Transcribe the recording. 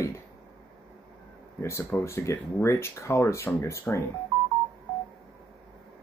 You're supposed to get rich colors from your screen.